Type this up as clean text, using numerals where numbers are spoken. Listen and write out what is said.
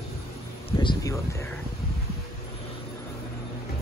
There's a view up there.